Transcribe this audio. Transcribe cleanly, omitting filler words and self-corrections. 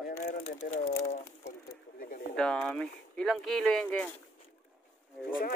Meron din pero Dami. Ilang kilo yan kaya?